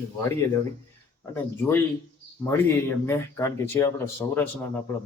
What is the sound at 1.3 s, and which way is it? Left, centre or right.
Speech, centre.